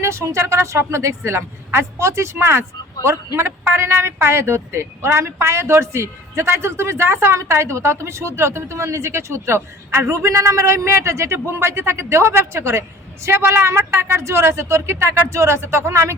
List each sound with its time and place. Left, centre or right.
0.0 s speech: right
10.2 s speech: right